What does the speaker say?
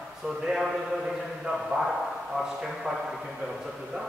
So they have to the region in the bark or stem part we can be observed to the.